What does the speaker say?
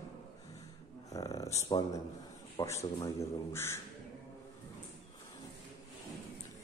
Spalnin başlığına yığılmış.